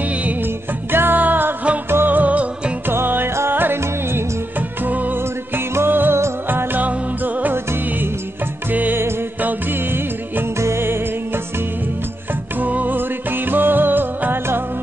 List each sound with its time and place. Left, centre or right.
0.0 s music: right
0.9 s music: right
2.9 s music: right
7.5 s music: right
9.4 s music: right
10.6 s music: right
12.5 s music: right